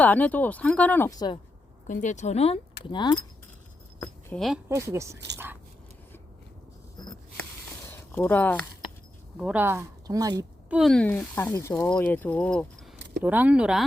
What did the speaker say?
안 해도 상관은 없어요. 근데 저는 그냥 이렇게 해주겠습니다. 로라 정말 이쁜 아이죠. 얘도 노랑노랑.